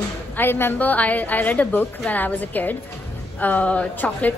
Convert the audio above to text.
I remember I read a book when I was a kid, Chocolate.